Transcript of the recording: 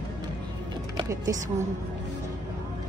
Get this one.